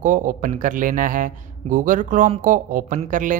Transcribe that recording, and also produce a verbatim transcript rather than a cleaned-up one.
को ओपन कर लेना है। गूगल क्रोम को ओपन कर लेना।